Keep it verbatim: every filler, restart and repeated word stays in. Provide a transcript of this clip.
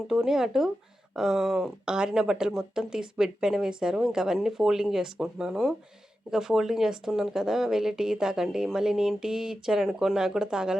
ఉంటూనే అటు ఆరిన బట్టలు మొత్తం తీసి బెడ్ పైన వేశారు. ఇంకా అవన్నీ ఫోల్డింగ్ చేసుకుంటున్నాను. ఇంకా ఫోల్డింగ్ చేస్తున్నాను కదా, వెళ్ళి టీ తాగండి. మళ్ళీ నేను టీ ఇచ్చాననుకో నాకు కూడా తాగాలి.